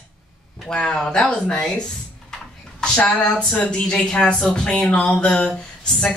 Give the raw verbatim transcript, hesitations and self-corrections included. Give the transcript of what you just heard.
Wow, that was nice. Shout out to D J Castle playing all the sexy.